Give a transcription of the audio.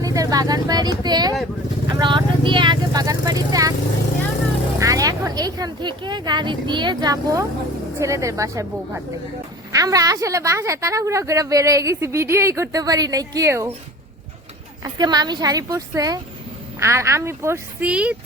বাগান বাড়িতে আমরা অটো দিয়ে আগে বাগান বাড়িতে আসছি, আর এখন এইখান থেকে গাড়ি দিয়ে যাব ছেলেদের বাসায় বউ ভাতে। আমরা আসলে বাসায় তাড়াহুড়া করে বেরোয় গেছি, ভিডিওই করতে পারি নাই কেউ। আজকে মামি শাড়ি পরছে আর আমি পরছি।